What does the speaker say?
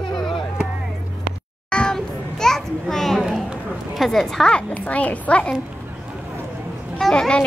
This way. Because it's hot, that's why you're sweating. You didn't